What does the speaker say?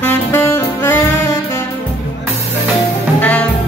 (no speech)